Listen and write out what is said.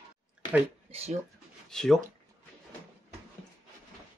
はい。塩。塩。